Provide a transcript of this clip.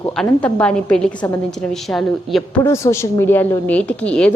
అనంత్ అంబానీ పెళ్లికి సంబంధించిన విషయాలు ఎప్పుడూ సోషల్ మీడియాలో నేటికి ఏదో.